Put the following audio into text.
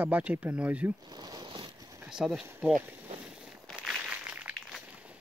Abate aí pra nós, viu? Caçadas top.